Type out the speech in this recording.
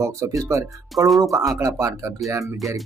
Box office पर करोड़ों का आंकड़ा पार कर लिया है। मीडिया।